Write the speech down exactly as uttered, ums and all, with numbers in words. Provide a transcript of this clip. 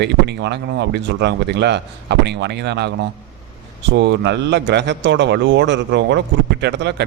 இப்போ நீங்கள் வணங்கணும் அப்படின்னு சொல்கிறாங்க பார்த்தீங்களா? அப்போ நீங்கள் வணங்கி தானே ஆகணும். ஸோ நல்ல கிரகத்தோட வலுவோடு இருக்கிறவங்க கூட குறிப்பிட்ட இடத்துல.